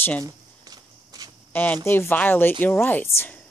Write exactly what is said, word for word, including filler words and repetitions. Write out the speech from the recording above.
And they violate your rights.